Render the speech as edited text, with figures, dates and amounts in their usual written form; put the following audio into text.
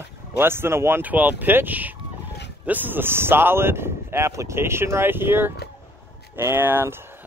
Less than a 112 pitch. This is a solid application right here. And